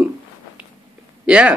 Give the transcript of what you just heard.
Yeah.